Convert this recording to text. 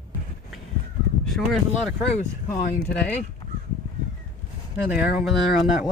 Sure is a lot of crows cawing today. There they are over there on that